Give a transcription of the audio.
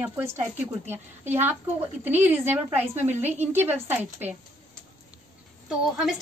आपको इस टाइप की कुर्तियाँ यहाँ आपको इतनी रीजनेबल प्राइस में मिल रही इनकी वेबसाइट पे। तो हम इस